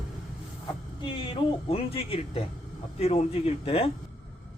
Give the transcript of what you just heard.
앞뒤로 움직일 때.